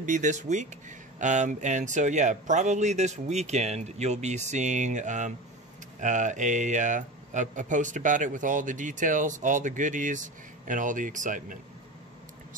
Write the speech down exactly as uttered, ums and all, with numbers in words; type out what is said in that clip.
Be this week. Um, and so, yeah, probably this weekend you'll be seeing um, uh, a, uh, a, a post about it with all the details, all the goodies, and all the excitement.